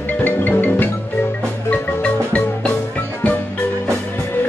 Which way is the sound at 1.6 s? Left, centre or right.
Left.